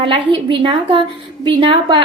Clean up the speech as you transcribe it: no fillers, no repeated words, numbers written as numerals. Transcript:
ही बिना.